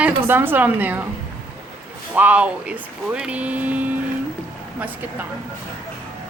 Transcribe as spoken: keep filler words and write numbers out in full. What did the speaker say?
부담스럽네요. Wow, it's boiling. 맛있겠다.